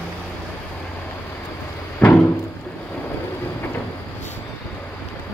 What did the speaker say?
(no speech)